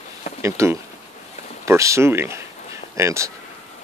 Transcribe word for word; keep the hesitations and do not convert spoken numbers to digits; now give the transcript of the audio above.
into pursuing and